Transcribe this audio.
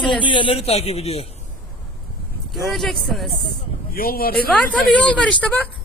Olduğu yerleri takip ediyor. Göreceksiniz. Yol varsa Var tabii, yol var işte bak.